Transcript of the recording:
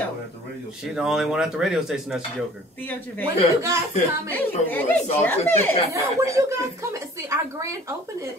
She's the only one at the radio station that's a joker. Theo Gervais. When are you guys coming? They jealous. Yeah, when are you guys coming? See, our grand opening.